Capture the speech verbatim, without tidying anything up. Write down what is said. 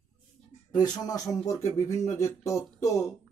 প্রেষণা সম্পর্কে বিভিন্ন যে তত্ত্ব।